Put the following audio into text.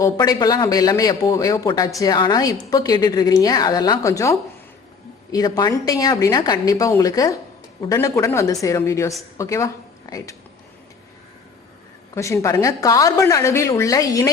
ஒப்படைப்பெல்லாம் நம்ம எல்லாமே எப்போவோ போட்டாச்சு. ஆனால் இப்போ கேட்டுட்டு இருக்கிறீங்க. அதெல்லாம் கொஞ்சம் இதை பண்ணிட்டீங்க அப்படின்னா கண்டிப்பாக உங்களுக்கு உடனுக்குடன் வந்து சேரும் வீடியோஸ். ஓகேவா? ரைட். கொஸ்டின் பாருங்க. கார்பன் அணுவில் உள்ள இணை